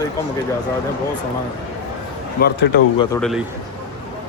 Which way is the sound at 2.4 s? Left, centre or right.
Left.